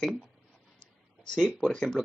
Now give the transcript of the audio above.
¿Sí? Por ejemplo,